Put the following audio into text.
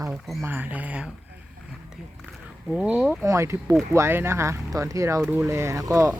เราก็มาแล้ว โอ้อ้อยที่ปลูกไว้นะคะ ตอนที่เราดูแลนะก็